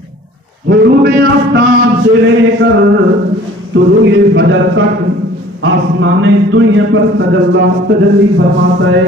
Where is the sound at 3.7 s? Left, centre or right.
Right.